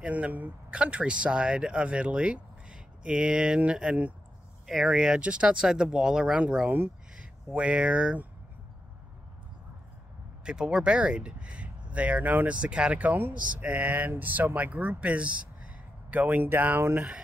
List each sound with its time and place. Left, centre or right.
0.0 s speech: right
4.6 s speech: centre
4.9 s speech: centre
10.4 s speech: centre; by 17.0 s right